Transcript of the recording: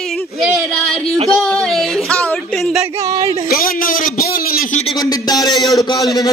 Where are you going? Out in the garden. Kavan ಅವರು ball ನಲ್ಲಿ ಸಿಲುಕಿಕೊಂಡಿದ್ದಾರೆ ಎರಡು ಕಾಲಿನ.